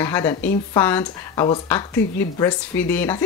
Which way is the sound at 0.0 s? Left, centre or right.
Centre.